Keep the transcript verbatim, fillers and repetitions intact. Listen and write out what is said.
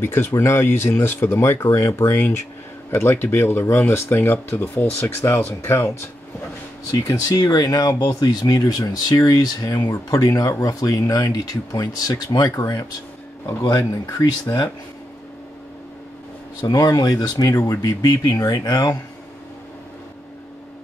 Because we're now using this for the microamp range, I'd like to be able to run this thing up to the full six thousand counts. So you can see right now both these meters are in series and we're putting out roughly ninety-two point six microamps. I'll go ahead and increase that. So normally this meter would be beeping right now.